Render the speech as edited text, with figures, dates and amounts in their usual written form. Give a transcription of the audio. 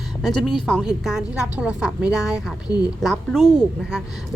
มันจะมีสองเหตุการณ์ที่รับโทรศัพท์ไม่ได้ค่ะพี่รับลูกนะคะ